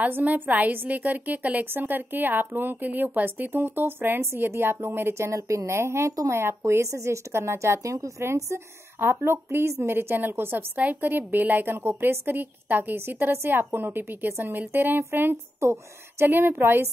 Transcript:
आज मैं प्राइस लेकर के कलेक्शन करके आप लोगों के लिए उपस्थित हूं। तो फ्रेंड्स, यदि आप लोग मेरे चैनल पे नए हैं तो मैं आपको ये सजेस्ट करना चाहती हूं कि फ्रेंड्स आप लोग प्लीज़ मेरे चैनल को सब्सक्राइब करिए, बेल आइकन को प्रेस करिए ताकि इसी तरह से आपको नोटिफिकेशन मिलते रहें। फ्रेंड्स, तो चलिए मैं प्राइस।